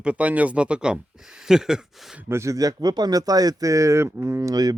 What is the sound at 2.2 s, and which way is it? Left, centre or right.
Speech, right.